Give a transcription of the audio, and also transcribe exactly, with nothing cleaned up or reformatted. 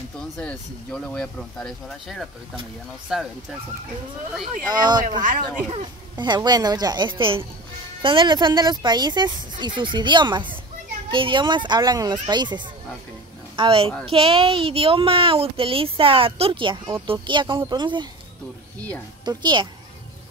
Entonces yo le voy a preguntar eso a la Sheila, pero ahorita ya no sabe, ahorita de sorpresa se lo digo. Ya me huevaron. Bueno, ya, este, son de los, son de los países y sus idiomas. ¿Qué idiomas hablan en los países? Okay, no. A ver, ¿qué idioma utiliza Turquía? O Turquía, ¿cómo se pronuncia? Turquía. Turquía.